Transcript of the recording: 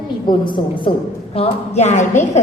มีบุญสูงสุด เพราะยายไม่เคย